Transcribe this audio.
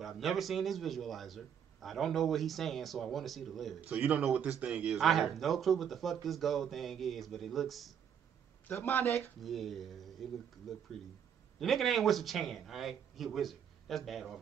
But I've never seen this visualizer. I don't know what he's saying, so I want to see the lyrics. So you don't know what this thing is? Right here. I have no clue what the fuck this gold thing is, but it looks demonic. Yeah, it look pretty. The nigga name Wizard Chan, all right? He a wizard. That's bad off.